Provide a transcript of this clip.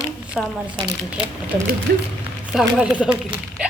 സാമാന സാമഗ്രിക്ക് സാമാന സാമഗ്രി.